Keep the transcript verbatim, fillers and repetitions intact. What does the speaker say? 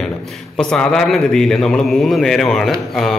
അപ്പോൾ സാധാരണഗതിയിൽ നമ്മൾ മൂന്ന് നേരമാണ്.